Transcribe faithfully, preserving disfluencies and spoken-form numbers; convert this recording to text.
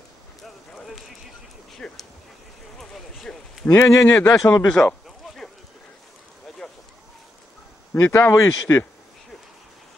Не-не-не, дальше он убежал. Не там вы ищете.